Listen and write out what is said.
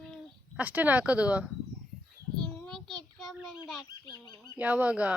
ಅಷ್ಟೇನ ಹಾಕೋದು? ಇನ್ನ ಕಿತ್ಕೊಂಡ್ಬಂದು ಹಾಕ್ತೀನಿ. ಯಾವಾಗ?